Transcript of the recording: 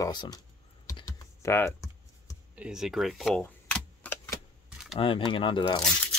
Awesome. That is a great pull. I am hanging on to that one.